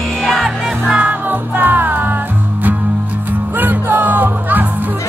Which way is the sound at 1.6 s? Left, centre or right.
Right.